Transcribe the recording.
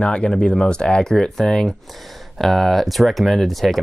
Not going to be the most accurate thing. It's recommended to take a